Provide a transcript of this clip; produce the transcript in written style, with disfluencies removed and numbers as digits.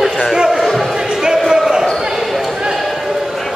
Time.